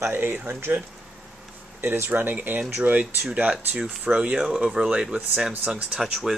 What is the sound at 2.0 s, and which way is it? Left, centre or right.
Speech, right.